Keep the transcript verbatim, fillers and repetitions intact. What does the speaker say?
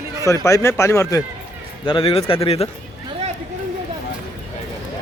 Sorry, pipe नाही, पाणी मारतोय. जरा वेगळंच काहीतरी येतं.